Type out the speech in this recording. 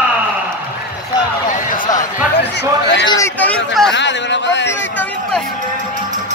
Perdí 20.000 pesos. Perdí 20.000 pesos.